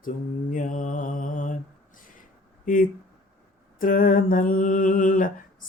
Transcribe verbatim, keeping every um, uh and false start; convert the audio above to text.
ഞാൻ. ഇത്ര നല്ല.